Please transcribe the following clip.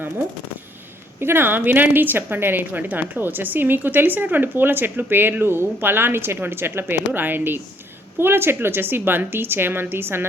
ఇక్కడ వినండి చెప్పండి అనేటువంటి దాంట్లో వచ్చేసి మీకు తెలిసినటువంటి పూల చెట్లు పేర్లు, ఫలాన్ని ఇచ్చేటువంటి చెట్ల పేర్లు రాయండి. పూల చెట్లు వచ్చేసి బంతి, చేమంతి, సన్న.